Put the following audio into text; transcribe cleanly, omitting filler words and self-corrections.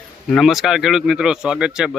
નમસ્કાર ખેડૂત મિત્રો, સ્વાગત છે.